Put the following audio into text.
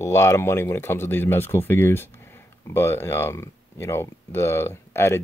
A lot of money when it comes to these Mezco figures, but you know, the added